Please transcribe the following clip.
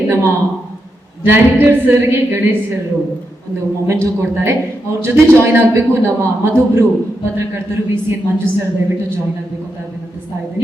ನಮ್ಮ ಡೈರೆಕ್ಟರ್ ಸರ್ಗೆ ಗಣೇಶ್ ಸರ್ ಒಂದು ಮೊಮೆಂಟೋ ಕೊಡ್ತಾರೆ. ಅವ್ರ ಜೊತೆ ಜಾಯಿನ್ ಆಗಬೇಕು ನಮ್ಮ ಮತ್ತೊಬ್ರು ಪತ್ರಕರ್ತರು VCN ಮಂಜು ಸರ್. ದಯವಿಟ್ಟು ಜಾಯಿನ್ ಆಗಬೇಕು ಅಂತ ವಿನಂತಿಸ್ತಾ ಇದ್ದೀನಿ.